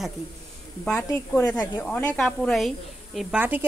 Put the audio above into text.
থাকি, বাটিক করে থাকি। অনেক আপুরাই এই বাটিকের।